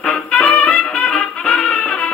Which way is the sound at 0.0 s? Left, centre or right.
Left.